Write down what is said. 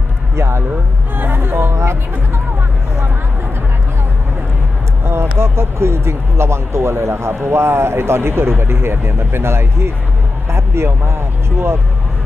อย่าเลย พอครับ อย่างนี้มันก็ต้องระวังตัวมากขึ้นกับการที่เรา ก็คือจริงๆระวังตัวเลยล่ะครับ เพราะว่าไอตอนที่เกิดอุบัติเหตุเนี่ยมันเป็นอะไรที่แป๊บเดียวมากชั่ว